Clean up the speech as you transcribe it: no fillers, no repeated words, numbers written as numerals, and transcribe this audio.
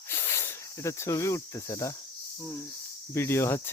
এটা ছবি উঠতেছে না, ভিডিও হচ্ছে।